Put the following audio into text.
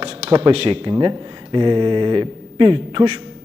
Kapa şeklinde bir tuş.